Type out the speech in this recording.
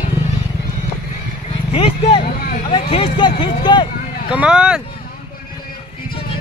खींच के, अबे खींच के, खींच के। Come on.